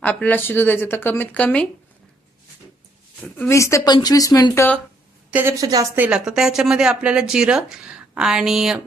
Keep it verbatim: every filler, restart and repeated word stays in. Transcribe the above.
आपल्याला शिजू द्यायचं. तर कमीत कमी वीस ते पंचवीस मिनटं, त्याच्यापेक्षा जास्तही लागतं. तर ह्याच्यामध्ये आपल्याला जिरं आणि